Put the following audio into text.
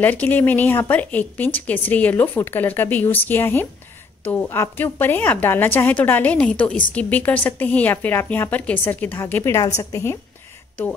Colour के लिए मैंने यहाँ पर 1 pinch Kesari yellow food colour का भी यूज़ किया है। तो आपके ऊपर है, आप डालना चाहें तो डालें, नहीं तो स्किप भी कर सकते हैं, या फिर आप यहाँ पर केसर के धागे भी डाल सकते हैं। तो